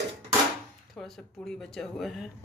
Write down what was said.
थोड़ा सा पूड़ी बचा हुआ है।